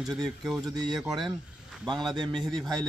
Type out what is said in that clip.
যদি কেউ যদি ইয়ে করেন, বাংলাদেশ মেহেদি ভাই।